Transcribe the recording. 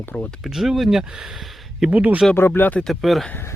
Провод підживлення. І буду вже обробляти тепер.